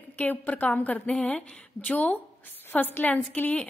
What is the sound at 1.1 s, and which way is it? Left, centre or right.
A woman's voice, left.